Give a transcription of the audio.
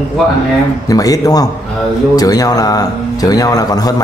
Có anh em. Nhưng mà ít đúng không? Chửi nhau là còn hơn.